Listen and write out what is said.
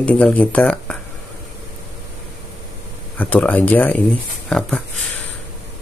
Tinggal kita atur aja ini apa.